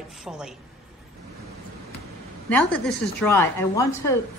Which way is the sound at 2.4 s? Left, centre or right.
Centre.